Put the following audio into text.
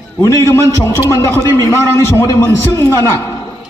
Uni gimin chongchong mandakode me·mangrangni songode mingsingana.